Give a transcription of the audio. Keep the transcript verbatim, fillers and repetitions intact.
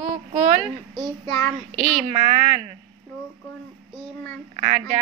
Rukun Islam. Iman. Rukun iman. Ada.